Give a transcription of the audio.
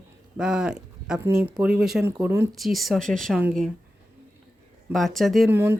বা আপনি পরিবেশন করুন চিজ সসের সঙ্গে। বাচ্চাদের মন।